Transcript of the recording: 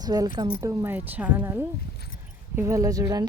Welcome to my channel. ఇవాళ చూడండి.